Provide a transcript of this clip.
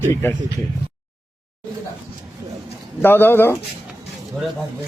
ঠিক আছে, ঠিক। দাও দাও দাও।